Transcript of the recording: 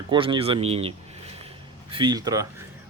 Кожній заміні фільтра.